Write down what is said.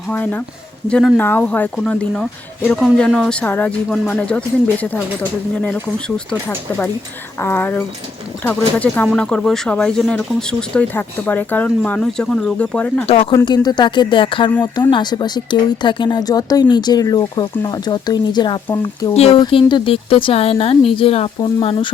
হয় না, যেন নাও হয় কোনো দিনও। এরকম যেন সারা জীবন, মানে যতদিন বেঁচে থাকবো ততদিন যেন এরকম সুস্থ থাকতে পারি। আর ঠাকুরের কাছে কামনা করবো সবাই যেন এরকম সুস্থই থাকতে পারে, কারণ মানুষ যখন রোগে পড়ে না তখন কিন্তু তাকে দেখার মতন আশেপাশে কেউই থাকে না। যতই নিজের লোক হোক, যতই নিজের আপন কেউ কেউ কিন্তু দেখতে চায় না নিজের আপন মানুষ।